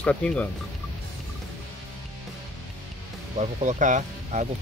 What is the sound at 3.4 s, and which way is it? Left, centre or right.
Speech, right.